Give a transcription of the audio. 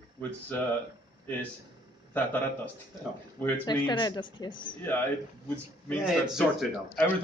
Which is Þetta reddast, which means Þetta reddast, yes. Yeah, which means that Yeah, it's sorted out. Everything.